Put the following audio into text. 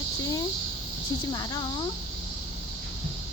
그치? 지지 말어.